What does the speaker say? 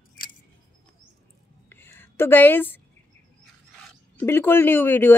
तो गाइज़ बिल्कुल new video.